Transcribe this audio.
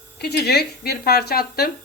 Küçücük bir parça attım.